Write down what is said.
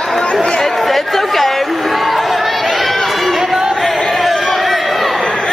It's okay.